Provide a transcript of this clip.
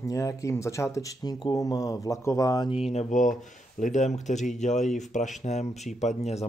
Nějakým začátečníkům v lakování nebo lidem, kteří dělají v prašném, případně za